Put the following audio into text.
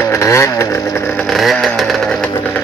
(no speech)